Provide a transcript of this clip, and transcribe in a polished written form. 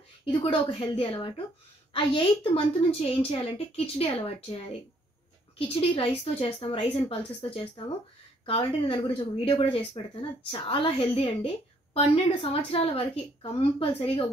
ఇది కూడా ఒక హెల్దీ అలవాటు. ఆ 8th month నుంచి ఏం చేయాలంటే కిచిడి అలవాటు చేయాలి. కిచిడి రైస్తో చేస్తాము, రైస్ అండ్ పల్సెస్తో చేస్తాము. కావాలంటే నేను దాని గురించి ఒక వీడియో కూడా చేసి పెడతాను. అది చాలా హెల్దీ అండి. 12 సంవత్సరాల వరకు కంపల్సరీగా.